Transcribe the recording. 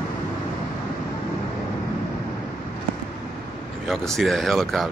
If y'all can see that helicopter.